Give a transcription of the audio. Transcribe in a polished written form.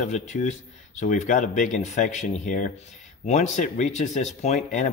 Of the tooth, so we've got a big infection here. Once it reaches this point,